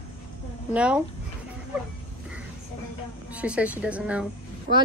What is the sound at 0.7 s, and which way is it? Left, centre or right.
Speech, centre.